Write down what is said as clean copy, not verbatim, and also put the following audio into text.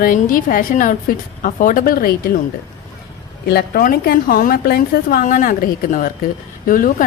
Trendy fashion outfits affordable റേറ്റിലുണ്ട്. Electronic and home appliances വാങ്ങാൻ ആഗ്രഹിക്കുന്നവർക്ക് ലുലു.